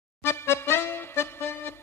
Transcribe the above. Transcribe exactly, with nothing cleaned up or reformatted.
(no speech)